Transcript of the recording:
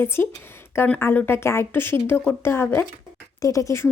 কারণ আলুটাকে আরেকটু সিদ্ধ করতে হবে। তো এটাকে।